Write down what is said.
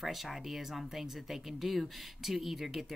Fresh ideas on things that they can do to either get their